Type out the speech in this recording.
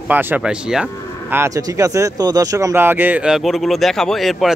পাশাপাশি। আচ্ছা ঠিক আছে। তো দর্শক আমরা আগে গরুগুলো দেখাবো, এরপরে।